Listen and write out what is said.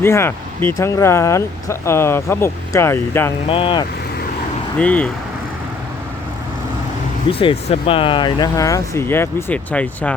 นี่ค่ะ มีทั้งร้าน ข้าวหมกไก่ดังมาก นี่ วิเศษสบายนะฮะสี่แยกวิเศษชัยชา